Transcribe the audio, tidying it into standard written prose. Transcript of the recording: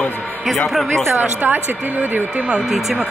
Ja sam prvo mislila šta će ti ljudi u tim autićima.